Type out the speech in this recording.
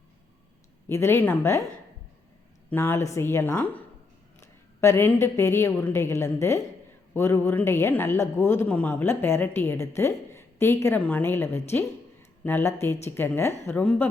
இதிலே நம்ம 4 செய்யலாம். இப்போ 2 பெரிய உருண்டைகள்லேருந்து ஒரு உருண்டையை நல்லா கோதுமை மாவில் பெரட்டி எடுத்து தேய்க்கிற மனையில் வச்சு நல்லா தேய்ச்சிக்கங்க. ரொம்ப